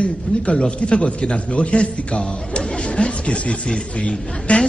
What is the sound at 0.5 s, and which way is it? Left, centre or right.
A man's voice, left.